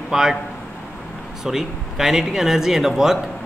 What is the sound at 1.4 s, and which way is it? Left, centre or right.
A man's voice, centre.